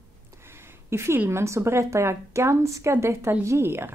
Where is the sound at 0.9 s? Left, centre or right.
Right.